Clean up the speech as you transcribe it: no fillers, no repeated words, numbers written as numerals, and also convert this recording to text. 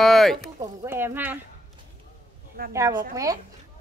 Số cuối cùng của em ha. Cao 1 mét.